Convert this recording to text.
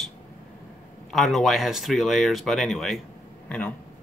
I don't know why it has three layers, but anyway, you know.